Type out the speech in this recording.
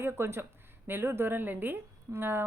కొంచెం నెల్లూరు దూరంలేండి.